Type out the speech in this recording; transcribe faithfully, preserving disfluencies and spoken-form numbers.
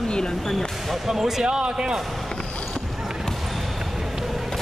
二兩分入。喂，冇事啊，驚啊！